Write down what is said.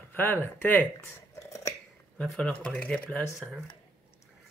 Pas la tête. Il va falloir qu'on les déplace. Hein.